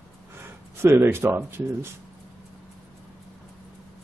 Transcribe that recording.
See you next time. Cheers.